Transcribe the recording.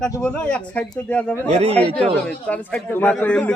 দেবো না, এক সাইড তো দেওয়া যাবে না, এক সাইড দেওয়া যাবে, তার সাইড। তোমার তো এমনি।